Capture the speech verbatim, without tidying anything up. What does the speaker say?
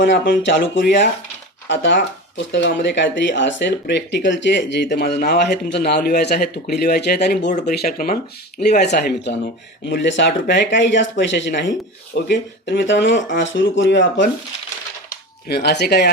पण आपण चालू करूया. आता पुस्तकामध्ये काहीतरी असेल प्रॅक्टिकलचे, जे इथं माझं नाव आहे, तुमचं नाव लिहायचं आहे, तुकडी लिहायची आहे आणि बोर्ड परीक्षा क्रमांक लिहायचा आहे. मित्रांनो, मूल्य साठ रुपये आहे, काही जास्त पैशाची नाही. ओके, तर मित्रांनो, सुरू करूया आपण. असे काही.